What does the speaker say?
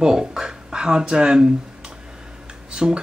Book had some